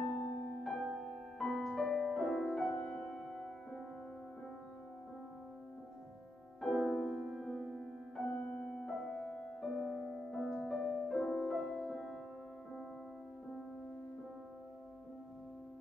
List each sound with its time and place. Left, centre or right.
0.0 s music: centre
6.6 s music: centre
8.3 s music: centre